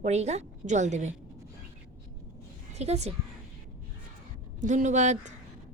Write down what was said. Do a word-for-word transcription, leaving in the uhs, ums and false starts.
পরেই গা জল দেবে, ঠিক আছে? ধন্যবাদ।